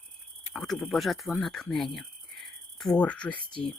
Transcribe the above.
Хочу побажати вам натхнення, творчості.